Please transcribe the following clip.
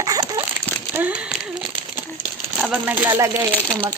Habang naglalagay ay kumakain.